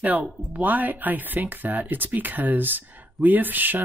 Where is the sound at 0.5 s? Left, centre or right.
Right.